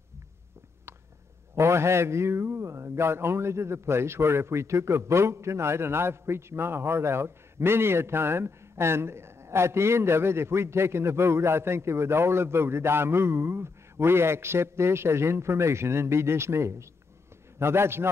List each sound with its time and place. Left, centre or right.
1.5 s a man's voice: right